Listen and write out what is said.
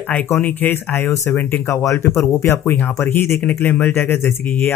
Iconic है इस iOS 17 का वॉलपेपर, वो भी आपको यहाँ पर ही देखने के लिए मिल जाएगा। जैसे कि ये।